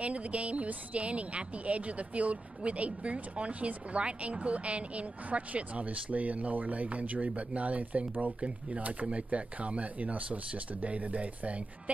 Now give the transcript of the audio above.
End of the game, he was standing at the edge of the field with a boot on his right ankle and in crutches. Obviously, a lower leg injury, but not anything broken. You know, I can make that comment, you know, so it's just a day-to-day thing.